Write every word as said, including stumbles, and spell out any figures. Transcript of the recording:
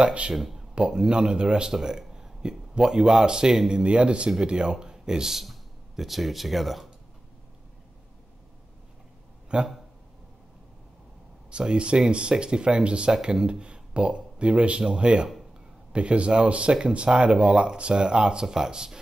Section, but none of the rest of it. What you are seeing in the edited video is the two together. Yeah? So you're seeing sixty frames a second, but the original here, because I was sick and tired of all that uh, artifacts.